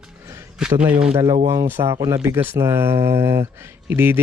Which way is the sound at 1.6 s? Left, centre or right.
Right.